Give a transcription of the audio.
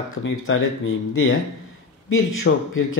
Hakkımı iptal etmeyeyim diye birçok.